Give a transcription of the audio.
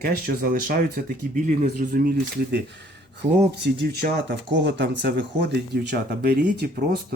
Що залишаються такі білі незрозумілі сліди. Хлопці, дівчата, в кого там це виходить, дівчата, беріть і просто.